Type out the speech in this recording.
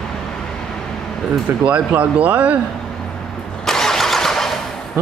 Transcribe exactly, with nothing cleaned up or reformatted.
There's the glow plug glow.